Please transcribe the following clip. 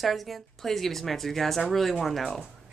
Again? Please give me some answers, guys. I really want to know.